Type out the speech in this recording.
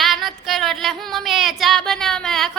ચા નથી કર્યો એટલે હું મમ્મી અહીંયા ચા બનાવવામાં આખો.